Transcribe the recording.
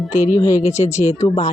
দেরি হয়ে গেছে, যেহেতু।